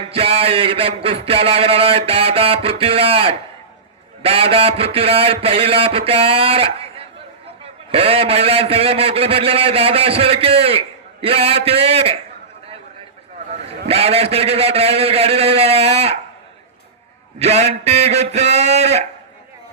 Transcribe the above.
एकदम कुस्त्या लागणार आहे. दादा पृथ्वीराज, दादा पृथ्वीराज पहिला पुकार. हो, मैदान सगळं मोकळं पडलेलं आहे. दादा शेळके या ते. दादा शेळकेचा ड्रायव्हर गाडी लावला. जॉन्टी गुज्जर.